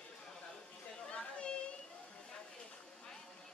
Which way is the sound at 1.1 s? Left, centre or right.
Left.